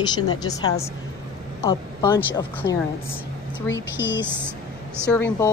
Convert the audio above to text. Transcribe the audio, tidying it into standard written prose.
That just has a bunch of clearance. 3-piece serving bowl.